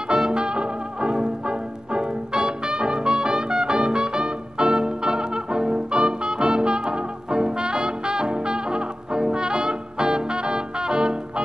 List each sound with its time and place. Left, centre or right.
0.3 s music: right